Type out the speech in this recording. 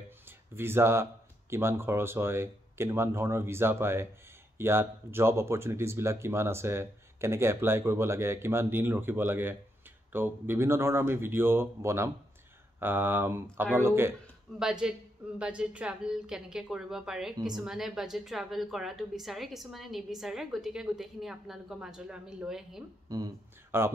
ভিজা কিমান খৰচ হয়, কিমান ধৰণৰ ভিজা পায়, ইয়াত জব অপৰচুনিটিছবিলাক কিমান আছে, কেনেকৈ এপ্লাই কৰিব লাগে, কিমান দিন ৰখিব লাগে, তো বিভিন্ন ধৰণৰ আমি ভিডিঅ' বনাম। আপোনালোকে বাজেট ট্ৰেভেল কেনেকৈ কৰিব পাৰে, কিছুমানে বাজেট ট্ৰেভেল কৰাটো বিচাৰে, কিছুমানে নিবিচাৰে, গতিকে গোটেইখিনি আপোনালোকৰ মাজলৈ আমি লৈ আহিম। আৰু।